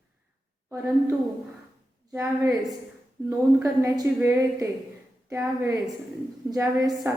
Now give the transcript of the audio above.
परंतु ज्यावेळेस नोंद करण्याची वेळ येते, त्यावेळेस ज्यावेळेस.